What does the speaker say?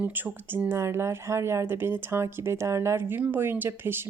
Çok dinlerler, her yerde beni takip ederler. Gün boyunca peşimde.